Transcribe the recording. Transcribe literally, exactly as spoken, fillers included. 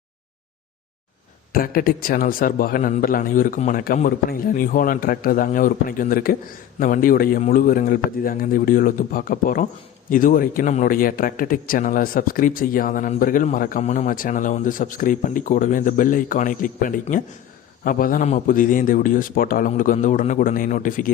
Tractor Tech channel சார்பாக நண்பர்கள் அனைவருக்கும் வணக்கம். விற்பனையில் new Haaland tractor தாங்க விற்பனைக்கு வந்திருக்கு. இந்த வண்டியுடைய முழு விவரங்கள் பற்றி தாங்க இந்த வீடியோவில் வந்து பார்க்க போகிறோம். இது வரைக்கும் நம்மளுடைய டிராக்டர்டெக் சேனலை சப்ஸ்கிரைப் செய்யாத நண்பர்கள் மறக்காமல் நம்ம சேனலை வந்து சப்ஸ்கிரைப் பண்ணி கூடவே இந்த பெல் ஐக்கானை கிளிக் பண்ணிக்கங்க. அப்போ தான் நம்ம புதிதே இந்த வீடியோஸ் போட்டாலும் உங்களுக்கு வந்து உடனுக்குடனே நோட்டிஃபிகேஷன்.